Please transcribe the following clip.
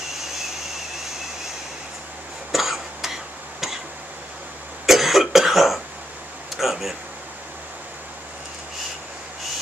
Oh man.